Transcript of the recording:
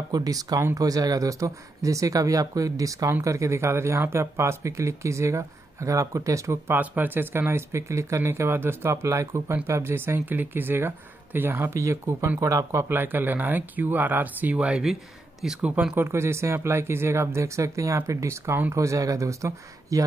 आपको डिस्काउंट हो जाएगा दोस्तों। जैसे कभी आपको डिस्काउंट करके दिखा दे, यहाँ पे आप पास पे क्लिक कीजिएगा। अगर आपको टेक्स्टबुक पास परचेज करना है, इस पर क्लिक करने के बाद दोस्तों अप्लाई कूपन पे आप जैसे ही क्लिक कीजिएगा तो यहाँ पे ये कूपन कोड आपको अप्लाई कर लेना है QRRCYB। तो इस कूपन कोड को जैसे ही अप्लाई कीजिएगा आप देख सकते हैं यहाँ पे डिस्काउंट हो जाएगा दोस्तों। या।